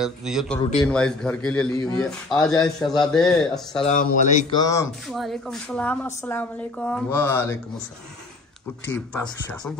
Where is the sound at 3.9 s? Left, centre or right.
Left; by 7.6 s centre.